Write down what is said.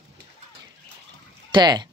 T.